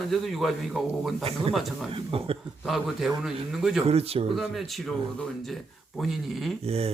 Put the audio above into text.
환자도 유가족이니까 5억 원 받는 건 마찬가지고 다 그 대우는 있는 거죠. 그렇죠. 그다음에 치료도 이제 본인이 예.